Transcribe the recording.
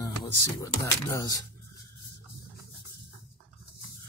Let's see what that does.